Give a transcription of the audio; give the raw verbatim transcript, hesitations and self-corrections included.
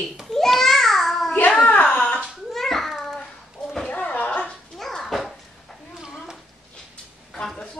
Yeah. Yeah. No. Oh, yeah. No. Yeah. Want this